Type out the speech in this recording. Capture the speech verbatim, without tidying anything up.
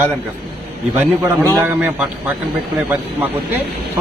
అనిపిస్తుంది. ఇవన్నీ కూడా మీలాగా మేము పక్క- పక్కన పెట్టుకునే పరిస్థితి మాకు వస్తే.